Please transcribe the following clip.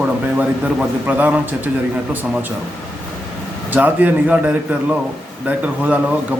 వారిద్దరి మధ్య ప్రధాన చర్చ జరిగినట్లు సమాచారం. జాతీయ నిఘా డైరెక్టర్ హోదాలో.